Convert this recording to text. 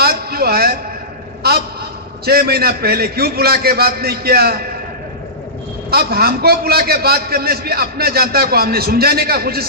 जो है, आप 6 महीना पहले क्यों बुला के बात नहीं किया? अब हमको बुला के बात करने से भी अपना जनता को हमने समझाने का कोशिश।